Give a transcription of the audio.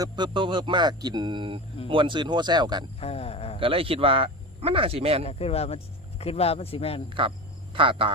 เพิบเพิบเพิบมากิน ม่วนซืนโฮแซวกัน เออเออ ก็เลยคิดว่ามันน่าสิแม่น ก็คิดว่ามันสิแม่น ครับถ้าตา